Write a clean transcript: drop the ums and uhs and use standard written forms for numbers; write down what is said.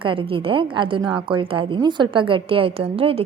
ಕರಗಿದೆ, ಅದನ್ನು ಹಾಕ್ಕೊಳ್ತಾ ಇದ್ದೀನಿ. ಸ್ವಲ್ಪ ಗಟ್ಟಿ ಆಯಿತು ಅಂದರೆ ಇದಕ್ಕೆ.